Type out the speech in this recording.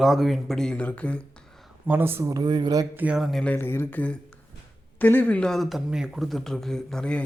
ராகுவின் பிடியில் இருக்குது. மனசு ஒரு விரக்தியான நிலையில் இருக்குது. தெளிவில்லாத தன்மையை கொடுத்துட்ருக்கு. நிறைய.